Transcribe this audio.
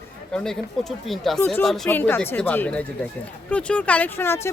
কারণ এখানে প্রচুর প্রিন্ট আছে, তাহলে সবগুলো দেখতে পারবেন। এই যে দেখেন প্রচুর কালেকশন আছে।